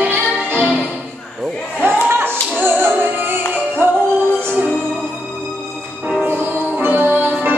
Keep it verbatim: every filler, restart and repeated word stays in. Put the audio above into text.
Oh, wow. Where should it go to?